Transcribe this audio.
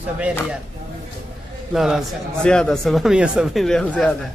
70 ريال. لا لا، زيادة 770 ريال زيادة.